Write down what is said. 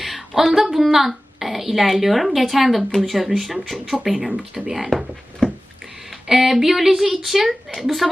Onu da bundan ilerliyorum. Geçen de bunu çözmüştüm. Çok, çok beğeniyorum bu kitabı yani. Biyoloji için bu sabah